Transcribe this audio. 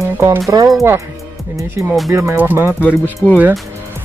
Control. Wah, ini sih mobil mewah banget 2010 ya.